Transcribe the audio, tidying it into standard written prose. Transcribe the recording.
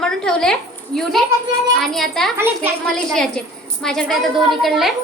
म्हणून ठेवले युनिट आणि आता हे मलेशियाचे. माझ्याकडे आता दोन इकडले.